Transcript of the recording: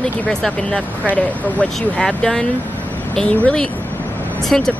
Give yourself enough credit for what you have done, and you really tend to